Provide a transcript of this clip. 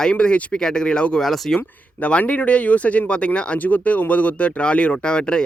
50 HP category அளவுக்கு வேலை செய்யும். இந்த வண்டியினுடைய யூசேஜ்னு பார்த்தீங்கன்னா 5 கொத்து 9 கொத்து ட்ராலி ரொட்டாவேட்டர்.